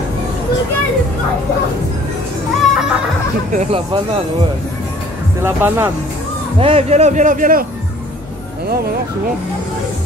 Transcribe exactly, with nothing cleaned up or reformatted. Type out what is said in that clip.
Regarde les bananes. La banane, ouais. C'est la banane. Eh, hey, viens là, viens là, viens là. Non, non, non, c'est bon.